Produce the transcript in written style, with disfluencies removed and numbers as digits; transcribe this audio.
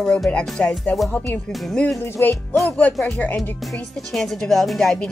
Aerobic exercise that will help you improve your mood, lose weight, lower blood pressure, and decrease the chance of developing diabetes.